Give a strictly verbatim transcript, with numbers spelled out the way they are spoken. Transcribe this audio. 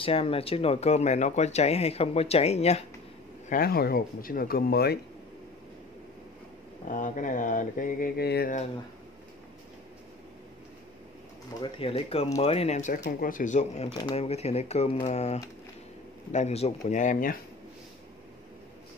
Xem là chiếc nồi cơm này nó có cháy hay không có cháy nhá. Khá hồi hộp, một chiếc nồi cơm mới. À, cái này là cái cái cái một cái thìa lấy cơm mới nên em sẽ không có sử dụng, em sẽ lấy một cái thìa lấy cơm đang sử dụng của nhà em nhé.